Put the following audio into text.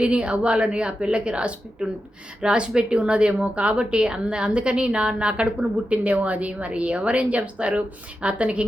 అవ్వాలని ఆ పిల్లకి రాసిపెట్టి ఉన్నదేమో కాబట్టి అందుకని నా కడుపును పుట్టిందేమో అది. మరి ఎవరేం చేస్తారు అతనికి.